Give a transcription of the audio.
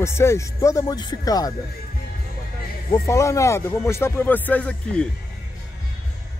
Vocês, toda modificada. Vou falar nada, vou mostrar para vocês aqui.